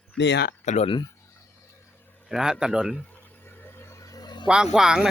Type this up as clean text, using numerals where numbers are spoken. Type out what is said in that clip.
นี่ฮะถนน นะฮะถนน กว้างขวางนะ